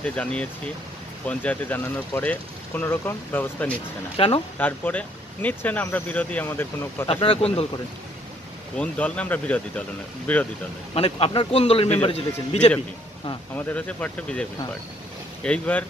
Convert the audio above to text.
জানিয়েছি, পঞ্চায়েতে জানানোর পরে কোনো রকম ব্যবস্থা নিচ্ছে না। কেন? তারপরে নিচ্ছে না, আমরা বিরোধী, আমাদের কোনো কথা শুনবে না। আপনারা কোন দল করেন? কোন দল না, আমরা বিরোধী দল না, বিরোধী দল। মানে আপনার কোন দলের মেম্বার জিতেছেন? বিজেপি। হ্যাঁ। আমাদের হচ্ছে পার্টটা বিজেপি পার্টি। এইবার।